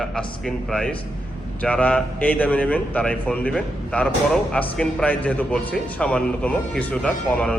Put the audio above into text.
Asking price, যারা এই দামে নেবেন তারাই ফোন দিবেন। তারপরেও আস্কিন প্রাইস যেহেতু বলছি, সামান্যতম কিছুটা কমানো।